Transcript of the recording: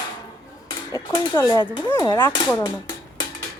এক্ষুনি চলে আসবো, হ্যাঁ, রাগ করো না।